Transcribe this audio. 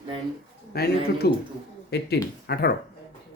9. 9 into 2, 18, 18।